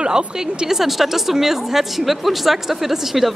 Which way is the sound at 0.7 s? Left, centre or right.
Centre.